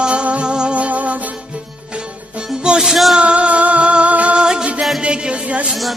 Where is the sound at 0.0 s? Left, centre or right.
Right.